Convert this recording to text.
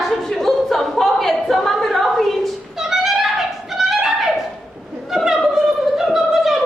Naszym przywódcom powiedz, co mamy robić? Co mamy robić? Co mamy robić? W tym roku wyrosły tylko poziom.